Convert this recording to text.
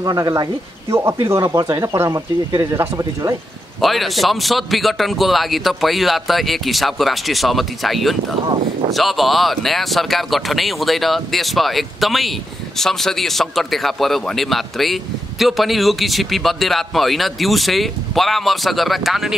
गर्नका लागि त्यो अपिल गर्नुपर्छ हैन प्रधानमन्त्री के अरे राष्ट्रपतिज्यूलाई? होइन, संसद विघटनको लागि त पहिला त एक हिसाबको राष्ट्रिय सहमति चाहियो नि त। जब नयाँ सरकार गठनै हुँदैन, देशमा एकदमै संसदीय सङ्कट देखा पर्यो भने मात्रै, त्यो पनि लुकीछिपी मध्यरातमा होइन, दिउँसै परामर्श गरेर कानुनी।